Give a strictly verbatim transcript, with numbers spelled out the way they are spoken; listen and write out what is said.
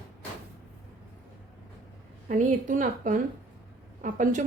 आणि इथून आपण आपण जो.